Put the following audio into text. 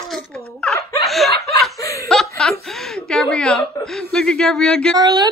Gabrielle, look at Gabrielle. Ireland.